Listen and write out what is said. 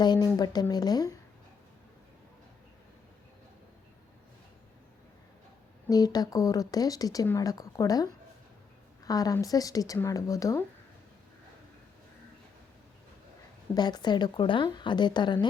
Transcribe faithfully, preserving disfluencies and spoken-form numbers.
Lining ಬಟ್ಟೆ ಮೇಲೆ ನೀಟಾಗಿ ಕೂರುತ್ತೆ. ಸ್ಟಿಚಿಂಗ್ ಮಾಡೋಕ್ಕೂ ಕೂಡ ಆರಾಮ್ಸೆ ಸ್ಟಿಚ್ ಮಾಡ್ಬೋದು. ಬ್ಯಾಕ್ ಸೈಡು ಕೂಡ ಅದೇ ಥರನೇ.